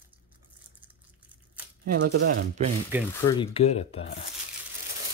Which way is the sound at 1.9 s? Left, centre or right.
Right.